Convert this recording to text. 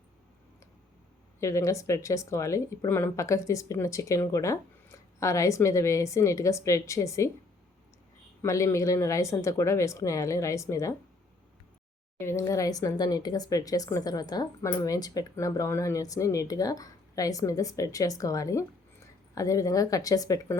ఈ విధంగా స్ప్రెడ్ చేసుకోవాలి. ఇప్పుడు మనం పక్కకు తీసి పెట్టిన చికెన్ కూడా ఆ రైస్ మీద వేసి నీట్గా స్ప్రెడ్ చేసి మళ్ళీ మిగిలిన రైస్ అంతా కూడా వేసుకునేయాలి రైస్ మీద. ఈ విధంగా రైస్ని అంతా నీట్గా స్ప్రెడ్ చేసుకున్న తర్వాత మనం వేయించి పెట్టుకున్న బ్రౌన్ ఆనియన్స్ని నీట్గా రైస్ మీద స్ప్రెడ్ చేసుకోవాలి. అదేవిధంగా కట్ చేసి పెట్టుకున్న